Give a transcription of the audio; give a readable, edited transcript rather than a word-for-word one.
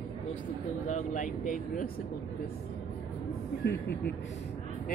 দোস্ত তো যাক লাইভ টাইভ রয়েছে করতেছে।